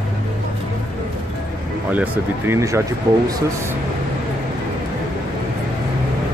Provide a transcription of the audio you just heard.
Olha essa vitrine já de bolsas.